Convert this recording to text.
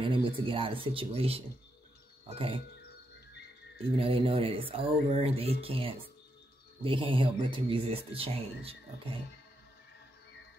Able to get out of the situation, okay? Even though they know that it's over, they can't help but to resist the change, okay?